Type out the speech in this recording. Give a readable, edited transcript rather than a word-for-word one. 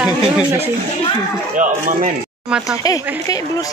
Yuk, Mamen. Mata. Ini kayak blur.